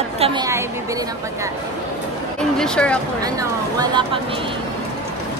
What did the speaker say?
At kami ay bibili ng pagkain. Englisher ako eh. Ano, wala kami.